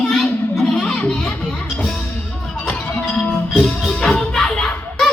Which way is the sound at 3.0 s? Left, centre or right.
Left.